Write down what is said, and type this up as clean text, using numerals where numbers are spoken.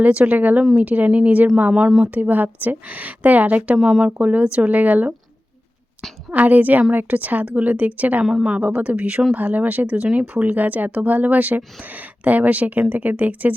চলে গেল। মিঠি রানী নিজের মামার মতোই ভাবছে, তাই আরেকটা মামার কোলেও চলে গেল। আর এই যে আমরা একটু ছাদগুলো দেখছি, আর আমার মা বাবা তো ভীষণ ভালোবাসে দুজনেই ফুল গাছ এত ভালোবাসে, তাই আবার সেখান থেকে দেখছে।